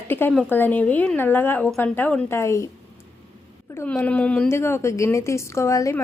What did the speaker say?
అరటికాయ ముక్కలు అనేవి నల్లగా అవ్వకుండా ఉంటాయి. ఇప్పుడు మనము ముందుగా ఒక గిన్నె తీసుకోవాలి.